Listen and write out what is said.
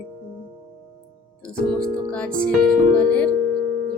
তো সমস্ত কাজ সেরে সকালের।